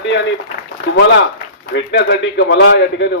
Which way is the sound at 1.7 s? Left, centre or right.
Left.